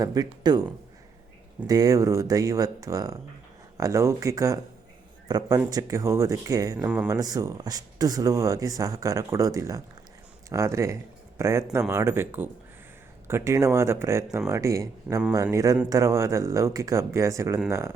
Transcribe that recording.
ಬಿಟ್ಟು ದೇವರು, ದೈವತ್ವ, ಅಲೌಕಿಕ ಪ್ರಪಂಚಕ್ಕೆ ಹೋಗೋದಕ್ಕೆ ನಮ್ಮ ಮನಸ್ಸು ಅಷ್ಟು ಸುಲಭವಾಗಿ ಸಹಕಾರ ಕೊಡೋದಿಲ್ಲ. ಆದರೆ ಪ್ರಯತ್ನ ಮಾಡಬೇಕು. ಕಠಿಣವಾದ ಪ್ರಯತ್ನ ಮಾಡಿ ನಮ್ಮ ನಿರಂತರವಾದ ಲೌಕಿಕ ಅಭ್ಯಾಸಗಳನ್ನು.